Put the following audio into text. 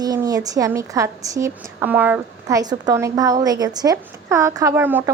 দিয়ে নিয়েছি, আমি খাচ্ছি। আমার থাই স্যুপটা অনেক ভালো লেগেছে। খাবার মোটামুটি।